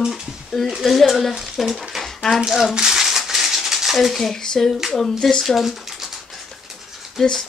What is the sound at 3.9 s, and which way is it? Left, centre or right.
Speech, centre.